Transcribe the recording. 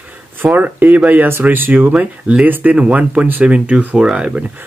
For A by S रेसियोमा less than 1.724 आयो भने।